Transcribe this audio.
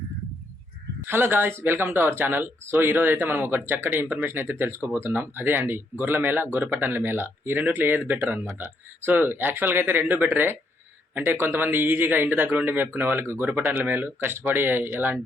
Hello guys, welcome to our channel. So ఈరోజు అయితే మనం ఒక చక్కటి ఇన్ఫర్మేషన్ అయితే తెలుసుకోబోతున్నాం. అదే అండి, గొర్రెల మేళ, గొర్రెపట్టణల మేళ, ఈ రెండిట్లో ఏది బెటర్ అనమాట. సో యాక్చువల్గా అయితే రెండు బెటరే. అంటే కొంతమంది ఈజీగా ఇంటి దగ్గర ఉండి మేపుకునే వాళ్ళకి గొర్రెపట్టణల మేలు, కష్టపడి ఎలాంటి.